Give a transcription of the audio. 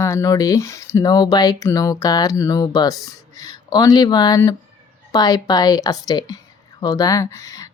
ನೋಡಿ, no bike, no car, no bus, only one pi pi ಅಷ್ಟೇ, ಹೌದಾ?